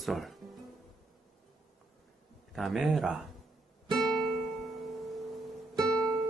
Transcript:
솔, 그 다음에 라.